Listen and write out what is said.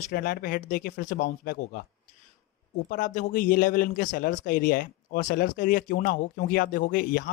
Trend line पे hit देके फिर से बाउंस बैक होगा। ऊपर आप देखोगे ये लेवल इनके सेलर्स का एरिया है, और सेलर्स का एरिया क्यों ना हो, क्योंकि आप देखोगे यहाँ।